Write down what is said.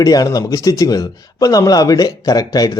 ഇവിടെയാണ് നമുക്ക് സ്റ്റിച്ചിങ് വരുന്നത്. അപ്പോൾ നമ്മൾ അവിടെ കറക്റ്റായിട്ട്